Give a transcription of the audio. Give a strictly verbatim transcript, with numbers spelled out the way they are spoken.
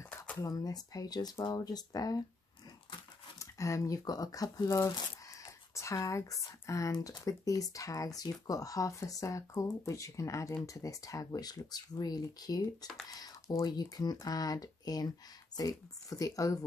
A couple on this page as well, just there. Um, you've got a couple of tags, and with these tags you've got half a circle which you can add into this tag, which looks really cute, or you can add in, so for the oval